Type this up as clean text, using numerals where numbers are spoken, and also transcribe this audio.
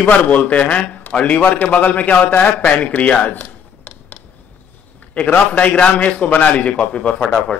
Liver बोलते हैं। और लीवर के बगल में क्या होता है? पैनक्रियाज। एक रफ डायग्राम है, इसको बना लीजिए कॉपी पर फटाफट।